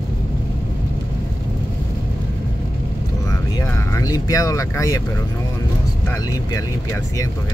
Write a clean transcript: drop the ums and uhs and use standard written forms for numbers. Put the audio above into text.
Todavía han limpiado la calle, pero no está limpia, limpia al 100, porque